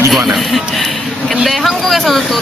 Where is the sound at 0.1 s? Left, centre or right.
Centre.